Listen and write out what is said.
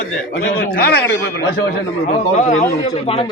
வருஷம் வருஷம் நம்ம கோவளத்தில் என்ன உற்சவம்?